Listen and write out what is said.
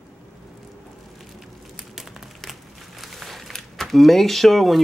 Make sure when